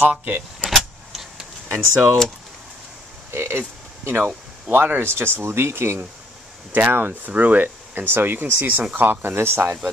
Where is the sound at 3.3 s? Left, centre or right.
Right.